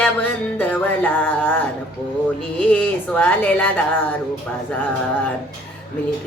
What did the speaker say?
बंदवलान, police वालेला दारू पाजान. Military.